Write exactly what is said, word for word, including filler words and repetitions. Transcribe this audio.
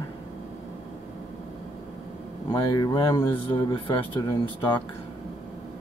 My RAM is a little bit faster than stock.